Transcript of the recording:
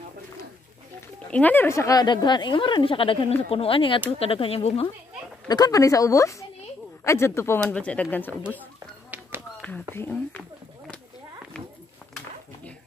Ingani ra siya kadaghan, ingani ra ni siya kadaghan sa punuan, ingat to kadaghan yung bunga. Daghan pa ni sa ubos? Ay, dyan to pa man ba siya daghan sa ubos. Grabe, oh.